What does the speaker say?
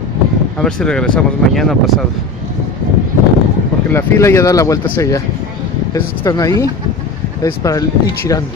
A ver si regresamos mañana o pasado. Porque la fila ya da la vuelta hacia allá. Esos que están ahí es para el Ichiran.